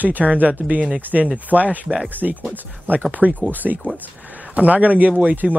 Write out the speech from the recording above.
Turns out to be an extended flashback sequence, like a prequel sequence. I'm not going to give away too much.